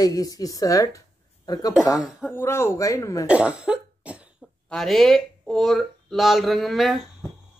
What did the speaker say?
इसकी शर्ट और कपड़ा पूरा होगा इनमें। अरे और लाल रंग में।